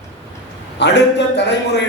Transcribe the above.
அடுத்த தலைமுறை.